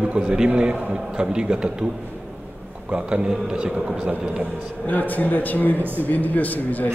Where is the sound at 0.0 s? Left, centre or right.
Right.